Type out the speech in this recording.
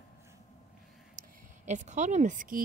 It's called a